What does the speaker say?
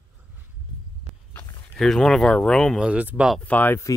Here's one of our Romas. It's about 5 feet.